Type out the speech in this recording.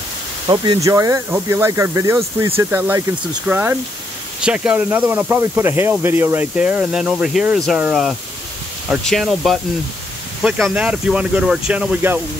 Hope you enjoy it. Hope you like our videos. Please hit that like and subscribe. Check out another one. I'll probably put a hail video right there. And then over here is our channel button. Click on that if you want to go to our channel. We got